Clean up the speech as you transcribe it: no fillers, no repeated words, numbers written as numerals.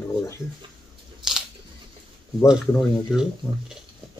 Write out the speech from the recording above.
Rolletje. Blijft knoeien natuurlijk, maar.